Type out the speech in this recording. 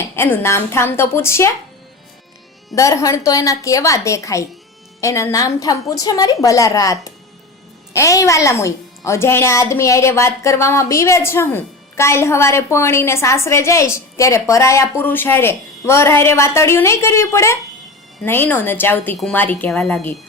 એનું નામ ઠામ તો પૂછશે. દરહણ તો એના કેવા દેખાય, એના નામ ઠામ પૂછે મારી બલા રાત. એ વાલા મુઈ, અજાણ્યા આદમી હારે વાત કરવામાં બીવે છે. હું કાલ હવારે પરણીને સાસરે જઈશ ત્યારે પરાયા પુરુષ હારે, વર હારે વાતડિયું નહીં કરવી પડે? નૈનો નચાવતી કુમારી કહેવા લાગી.